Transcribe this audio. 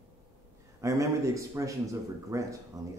I remember the expressions of regret on the